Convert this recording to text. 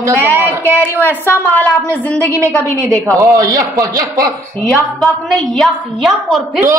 मैं कह रही हूँ ऐसा माल आपने जिंदगी में कभी नहीं देखा। यख पक यख पक यख पक नहीं, यख यख और फिर।